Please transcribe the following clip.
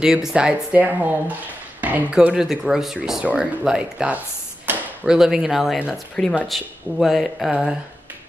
Do besides stay at home and go to the grocery store. Like, we're living in LA and that's pretty much what